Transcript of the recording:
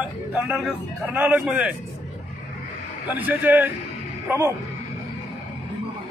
कर्नाटकमध्ये कलशेचे प्रमुख.